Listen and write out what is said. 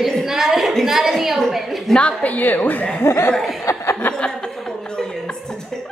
It's not in the open. Not but you. Exactly. Right. You don't have a couple millions to do.